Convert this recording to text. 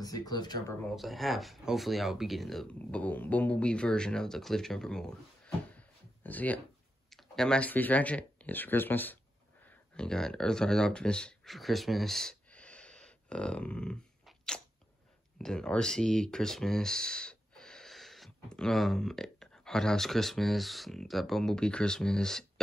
The Cliffjumper molds I have. Hopefully I'll be getting the Bumblebee version of the Cliffjumper mold. So yeah. Got Masterpiece Ratchet, it's for Christmas. I got Earthrise Optimus for Christmas. Then RC Christmas. Hot House Christmas. That Bumblebee Christmas.